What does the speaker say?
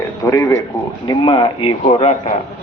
ದೊರೆಯಬೇಕು. ನಿಮ್ಮ ಈ ಹೋರಾಟ.